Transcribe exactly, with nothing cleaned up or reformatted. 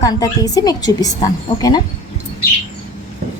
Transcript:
అంతా తీసి మీకు చూపిస్తాను, ఓకేనా?